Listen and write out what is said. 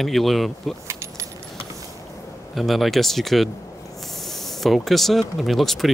Illume. And then I guess you could focus it. I mean, it looks pretty